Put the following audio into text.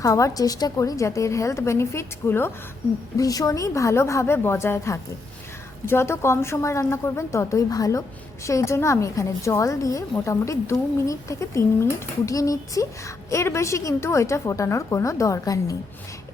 খাওয়ার চেষ্টা করি, যাতে এর হেলথ বেনিফিটগুলো ভীষণই ভালোভাবে বজায় থাকে। যত কম সময় রান্না করবেন ততই ভালো। সেই জন্য আমি এখানে জল দিয়ে মোটামুটি 2 মিনিট থেকে 3 মিনিট ফুটিয়ে নিচ্ছি। এর বেশি কিন্তু এটা ফোটানোর কোনো দরকার নেই।